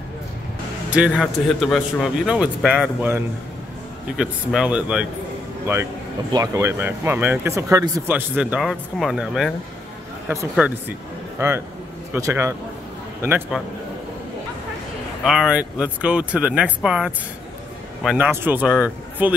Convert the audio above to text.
Did have to hit the restroom up. You know it's bad when you could smell it like a block away, man. Come on, man. Get some courtesy flushes in, dogs. Come on now, man. Have some courtesy. All right, let's go check out the next spot. All right, let's go to the next spot. My nostrils are fully